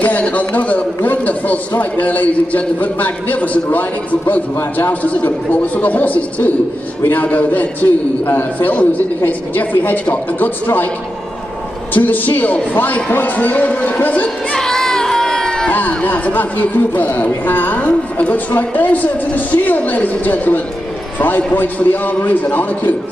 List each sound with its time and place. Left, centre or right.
0.0 s a woman's voice: left
11.9 s a woman's voice: left
14.5 s a sound: centre
16.1 s a woman's voice: left